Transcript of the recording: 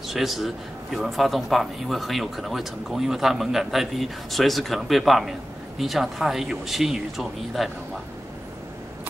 随时有人发动罢免，因为很有可能会成功，因为他门槛太低，随时可能被罢免。你想他还有心于做民意代表吗？